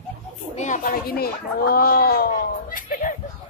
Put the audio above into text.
Ini apa lagi nih? Wow.